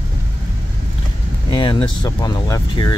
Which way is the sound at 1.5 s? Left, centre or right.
Centre.